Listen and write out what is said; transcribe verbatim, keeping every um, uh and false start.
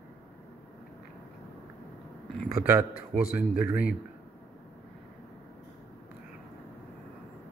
But that was in the dream.